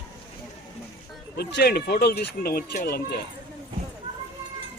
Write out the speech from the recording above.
వచ్చేయండి, ఫోటోలు తీసుకుంటాం, వచ్చేయాలి అంతే.